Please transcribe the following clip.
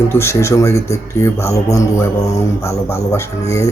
কিন্তু সেই সময় কিন্তু একটি ভালো বন্ধু এবং ভালো ভালোবাসা নিয়ে।